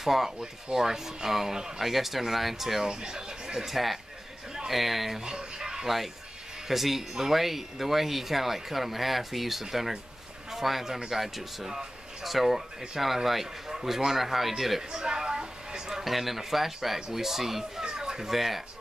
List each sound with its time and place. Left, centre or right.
0.0 s speech: centre
2.8 s speech: right
3.6 s speech: centre
5.2 s a sound: right
6.7 s a man's voice: centre
14.8 s a sound: right
16.0 s speech: centre
17.8 s children playing: centre
18.3 s speech: centre